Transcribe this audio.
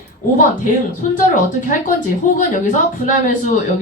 5번 대응, 손절을 어떻게 할 건지, 혹은 여기서 분할매수 여기.